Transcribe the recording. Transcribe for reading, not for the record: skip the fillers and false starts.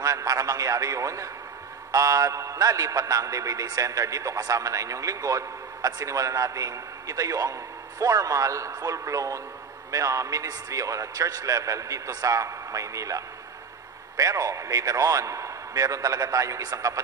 Para mangyari yon. At nalipat na ang Day by Day Center dito kasama na inyong lingkod at sinimulan nating itayo ang formal, full-blown ministry on a church level dito sa Maynila. Pero later on, meron talaga tayong isang kapatid.